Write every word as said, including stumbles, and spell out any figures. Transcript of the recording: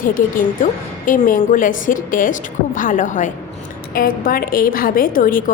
থেকে কিন্তু এই ম্যাঙ্গো লাসির টেস্ট খুব ভালো হয়। একবার এইভাবে তৈরি।